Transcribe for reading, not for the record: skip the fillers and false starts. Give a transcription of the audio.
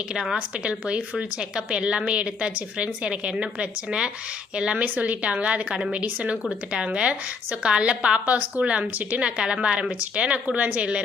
இன்றைக்கி நான் ஹாஸ்பிட்டல் போய் ஃபுல் செக்கப் எல்லாமே எடுத்தாச்சு ஃப்ரெண்ட்ஸ். எனக்கு என்ன பிரச்சனை எல்லாமே சொல்லிட்டாங்க. அதுக்கான மெடிசனும் கொடுத்துட்டாங்க. ஸோ காலைல பாப்பா ஸ்கூல் அனுப்பிச்சிட்டு நான் கிளம்ப ஆரம்பிச்சிட்டேன். நான் கூடுவாஞ்சேரியில்.